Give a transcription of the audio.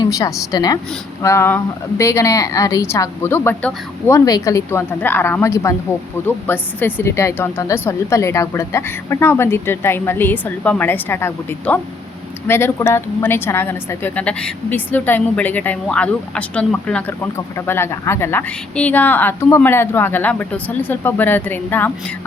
ನಿಮಿಷ ಅಷ್ಟೇ, ಬೇಗನೆ ರೀಚ್ ಆಗ್ಬೋದು. But own vehicle ಇತ್ತು ಅಂತಂದರೆ ಆರಾಮಾಗಿ ಬಂದು ಹೋಗ್ಬೋದು. ಬಸ್ ಫೆಸಿಲಿಟಿ ಆಯಿತು ಅಂತಂದರೆ ಸ್ವಲ್ಪ ಲೇಟ್ ಆಗಿಬಿಡುತ್ತೆ. ಬಟ್ ನಾವು ಬಂದಿದ್ದ ಟೈಮಲ್ಲಿ ಸ್ವಲ್ಪ ಮಳೆ ಸ್ಟಾರ್ಟ್ ಆಗಿಬಿಟ್ಟಿತ್ತು. ವೆದರು ಕೂಡ ತುಂಬಾ ಚೆನ್ನಾಗಿ ಅನ್ನಿಸ್ತಾ ಇತ್ತು. ಯಾಕಂದರೆ ಬಿಸಿಲು ಟೈಮು, ಬೆಳಗ್ಗೆ ಟೈಮು, ಅದು ಅಷ್ಟೊಂದು ಮಕ್ಕಳನ್ನ ಕರ್ಕೊಂಡು ಕಂಫರ್ಟಬಲ್ ಆಗಿ ಆಗಲ್ಲ. ಈಗ ತುಂಬ ಮಳೆ ಆದರೂ ಆಗಲ್ಲ. ಬಟ್ ಸ್ವಲ್ಪ ಸ್ವಲ್ಪ ಬರೋದ್ರಿಂದ.